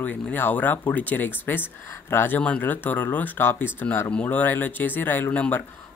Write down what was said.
8 Howrah Puducherry express రాజమండ్రిలో త్వరలో stop ఇస్తున్నారు. మూడో రైలు వచ్చేసి రైలు నెంబర్.